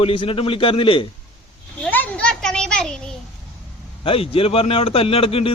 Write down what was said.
പോലീസിനായിട്ട് വിളിക്കാറുന്നില്ലേ? നിങ്ങൾ എന്ത് വർത്താനായി പറയണേ? ആ ഇജ്ജല് പറഞ്ഞ അവിടെ തല്ല് നടക്കുന്നുണ്ട്.